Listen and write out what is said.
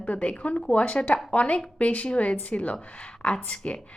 তো দেখুন কুয়াশাটা অনেক বেশি হয়েছিল আজকে।